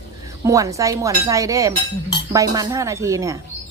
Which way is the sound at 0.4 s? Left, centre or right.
Centre.